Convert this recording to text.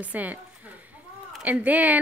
And then